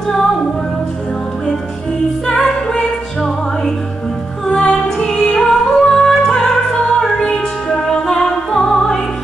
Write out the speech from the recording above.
A world filled with peace and with joy, with plenty of water for each girl and boy.